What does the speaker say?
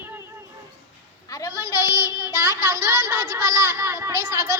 अरे मंडळी, डाळ, तांदूळ आणि भाजीपाला, कपडे, साबण.